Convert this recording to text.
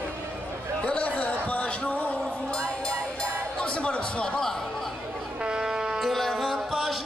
Ele é rapaz novo. Vamos embora, pessoal, vá lá. Ele é rapaz.